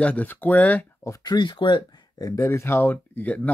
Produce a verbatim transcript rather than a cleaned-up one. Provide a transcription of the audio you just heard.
Just the square of three squared, and that is how you get nine.